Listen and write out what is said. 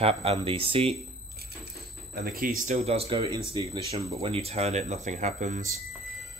Cap and the seat, and the key still does go into the ignition, but when you turn it, nothing happens.